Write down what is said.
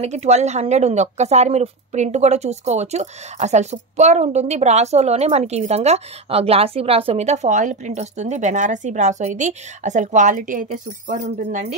మనకి 1200 ఉంది. ఒక్కసారి మీరు ప్రింట్ కూడా చూసుకోవచ్చు, అసలు సూపర్ ఉంటుంది. బ్రాసోలోనే మనకి ఈ విధంగా గ్లాసీ బ్రాసో మీద ఫాయిల్ ప్రింట్ వస్తుంది. బెనారసీ బ్రాసో ఇది. అసలు క్వాలిటీ అయితే సూపర్ ఉంటుందండి.